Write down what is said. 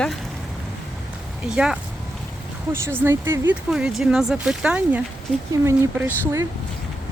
Я хочу знайти відповіді на запитання, які мені прийшли.